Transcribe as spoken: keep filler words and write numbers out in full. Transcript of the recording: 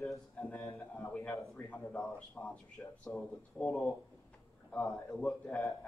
And then uh, we had a three hundred dollar sponsorship. So the total, uh, it looked at.